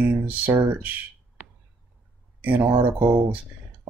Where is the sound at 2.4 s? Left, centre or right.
Right.